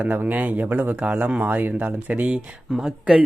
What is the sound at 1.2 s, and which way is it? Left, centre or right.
Speech, right.